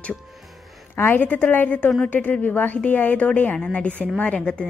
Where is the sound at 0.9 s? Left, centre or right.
Left.